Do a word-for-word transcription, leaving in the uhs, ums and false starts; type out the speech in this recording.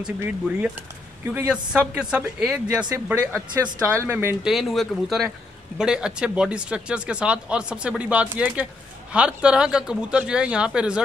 सी breed बुरी है, क्योंकि ये सब के सब एक जैसे बड़े अच्छे स्टाइल में मेंटेन हुए कबूतर हैं, बड़े अच्छे बॉडी स्ट्रक्चर्स के साथ। और सबसे बड़ी बात यह है कि हर तरह का कबूतर जो है यहाँ पे रिजल्ट।